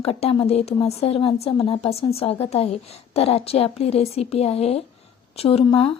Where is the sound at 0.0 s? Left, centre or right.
Left.